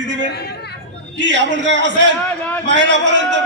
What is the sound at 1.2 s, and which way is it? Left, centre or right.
A man's voice, right.